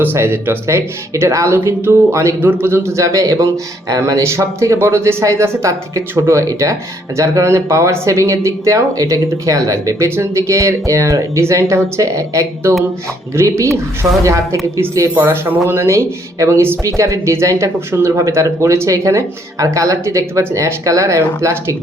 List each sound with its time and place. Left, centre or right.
0.0 s speech: right
1.5 s speech: right
4.2 s speech: right
15.1 s speech: right